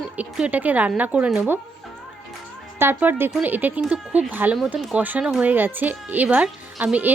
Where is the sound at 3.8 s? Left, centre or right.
Centre.